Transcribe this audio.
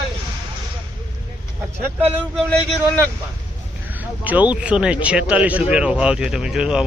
46 રૂપિયા લઈ ગઈ રોનકમાં. 1446 રૂપિયાનો ભાવ થયો. તમે જોશો.